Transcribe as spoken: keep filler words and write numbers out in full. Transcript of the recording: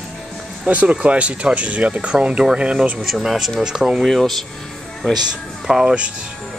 Nice little classy touches. You got the chrome door handles, which are matching those chrome wheels. Nice polished.